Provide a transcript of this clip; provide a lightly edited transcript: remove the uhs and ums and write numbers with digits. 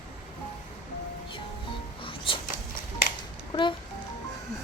그래.